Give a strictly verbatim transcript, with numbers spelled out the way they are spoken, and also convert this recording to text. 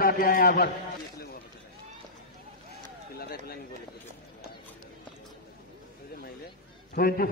किया यहाँ पर। Twenty.